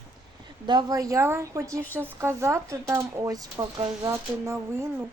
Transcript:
Давай, я вам хотів ще сказати там ось показати новину.